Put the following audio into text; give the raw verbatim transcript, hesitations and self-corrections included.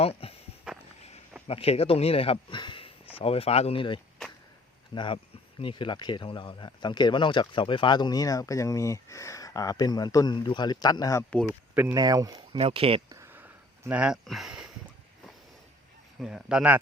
หลักเขตก็ตรงนี้เลยครับ เสาไฟฟ้าตรงนี้เลย นะครับ นี่คือหลักเขตของเรานะฮะสังเกตว่านอกจากเสาไฟฟ้าตรงนี้นะครับก็ยังมี อ่าเป็นเหมือนต้นยูคาลิปตัสนะครับปลูกเป็นแนวแนวเขต นะฮะ เนี่ยด้านหน้า